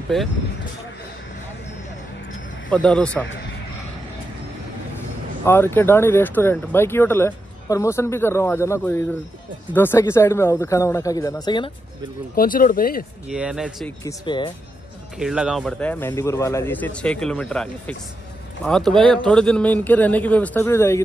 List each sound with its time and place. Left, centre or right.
2.7 s a man's voice: centre
5.4 s speech: centre
12.4 s speech: left
13.3 s a man's voice: centre
14.0 s speech: centre
15.1 s a man's voice: centre